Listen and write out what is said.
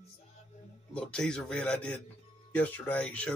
Little teaser vid I did yesterday.